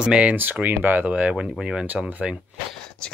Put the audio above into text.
Main screen, by the way, when you enter on the thing. So you